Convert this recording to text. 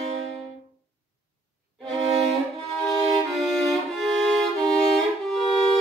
(no speech)